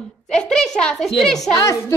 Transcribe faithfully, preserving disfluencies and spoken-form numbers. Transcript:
Estrellas, estrellas.